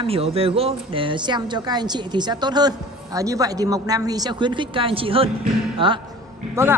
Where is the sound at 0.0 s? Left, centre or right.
Centre.